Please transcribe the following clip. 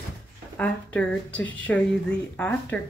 After, to show you the after.